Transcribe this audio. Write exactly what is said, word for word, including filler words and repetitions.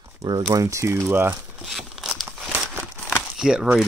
We're going to uh, get right